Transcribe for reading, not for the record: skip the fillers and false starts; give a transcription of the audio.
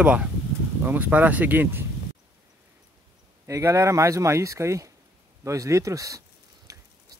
Bola. Vamos para a seguinte. E aí, galera, mais uma isca aí, 2 litros.